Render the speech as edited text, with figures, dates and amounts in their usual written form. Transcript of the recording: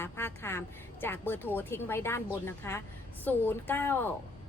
ผ้าคามจากเบอร์โทรทิ้งไว้ด้านบนนะคะ 09